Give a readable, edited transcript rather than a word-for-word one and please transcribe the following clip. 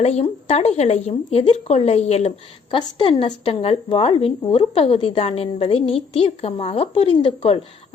தடைகளையும் எதிர்கொள்ள இயலும். கஷ்ட நஷ்டங்கள் வாழ்வின் ஒரு பகுதிதான் என்பதை நீ தீர்க்கமாக புரிந்து கொள்.